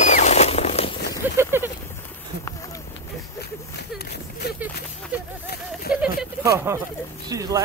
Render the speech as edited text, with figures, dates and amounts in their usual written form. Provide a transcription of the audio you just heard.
She's laughing.